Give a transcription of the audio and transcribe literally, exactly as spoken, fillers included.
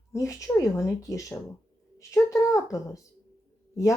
Ніщо його не тішило. Що трапилось?